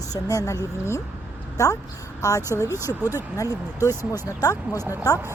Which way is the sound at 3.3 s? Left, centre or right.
Left.